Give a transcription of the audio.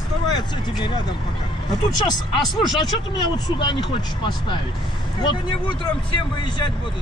Вставай с этими рядом пока. А тут сейчас... А слушай, а что ты меня вот сюда не хочешь поставить? Вот. Они утром всем выезжать будут.